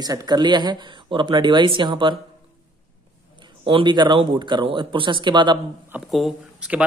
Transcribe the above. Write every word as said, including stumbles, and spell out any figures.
Set कर लिया है और अपना डिवाइस यहाँ पर ऑन भी कर रहा हूँ, बूट कर रहा हूँ। प्रोसेस के बाद अब आपको उसके बाद।